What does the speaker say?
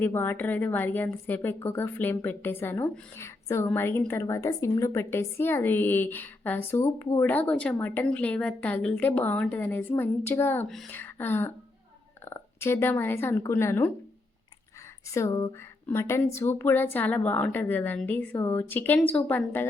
Water అయితే మరిగేంతసేపు ఎక్కువగా flame పెట్టేశాను. సో మరిగిన తర్వాత సిమ్లో పెట్టేసి అది సూప్ కూడా కొంచెం మటన్ ఫ్లేవర్ తగిలితే బాగుంటుంది అనేసి మంచిగా చేద్దామనేసి అనుకున్నాను. So mutton soup కూడా చాలా బాగుంటుంది కదండి. So chicken soup అంతగా.